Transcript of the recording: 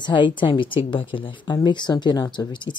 It's high time you take back your life and make something out of it. It